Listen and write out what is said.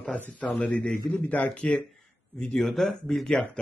Antasit iddiaları ile ilgili bir dahaki videoda bilgi aktaracağım.